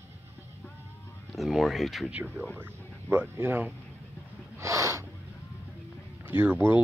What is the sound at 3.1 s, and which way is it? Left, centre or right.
Speech, right.